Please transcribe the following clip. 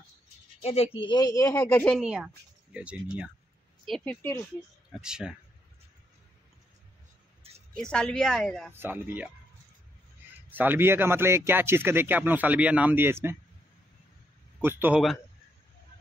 ये देखिए, ये है गजेनिया। गजेनिया। ये 50 रुपीज। अच्छा। ये साल्विया आएगा। साल्विया, साल्विया का मतलब ये क्या चीज़ का देख के आप लोग साल्विया नाम दिए इसमें, कुछ तो होगा।